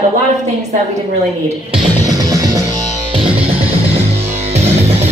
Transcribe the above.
A lot of things that we didn't really need.